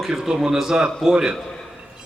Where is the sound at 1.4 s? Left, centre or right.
Centre.